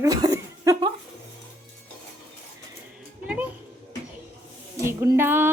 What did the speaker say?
ನೋಡಿ, ಈ ಗುಂಡಾ.